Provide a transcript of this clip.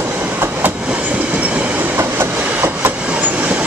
(no speech)